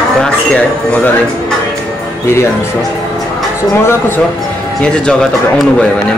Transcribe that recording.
Class क्या है, मजाले हेरिहाल्नुहोस्। सो मजाको छ यहाँ चाहिँ जग्गा, तपाईँ आउनुभयो भने।